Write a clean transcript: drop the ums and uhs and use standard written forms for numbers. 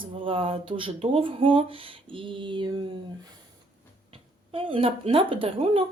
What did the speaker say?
Дуже довго і, ну, на подарунок.